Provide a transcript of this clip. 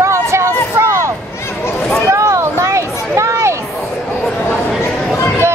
Sprawl, Chelsea, sprawl. Sprawl, nice, nice. Good.